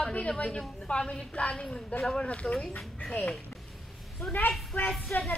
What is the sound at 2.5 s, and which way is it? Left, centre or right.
Speech, centre.